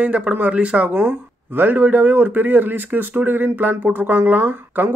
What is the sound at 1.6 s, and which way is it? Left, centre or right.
Speech, right.